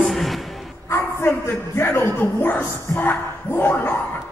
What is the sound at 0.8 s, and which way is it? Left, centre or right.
A man's voice, left.